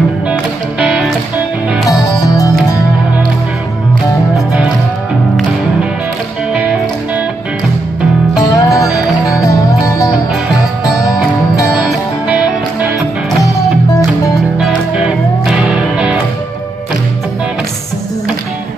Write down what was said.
있어도.